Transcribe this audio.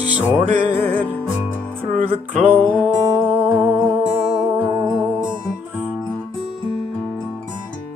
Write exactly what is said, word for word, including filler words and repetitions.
Sorted through the clothes.